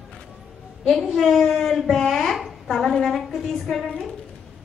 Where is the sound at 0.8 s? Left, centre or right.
Centre.